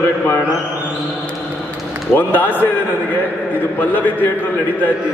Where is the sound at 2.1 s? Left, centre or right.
Left.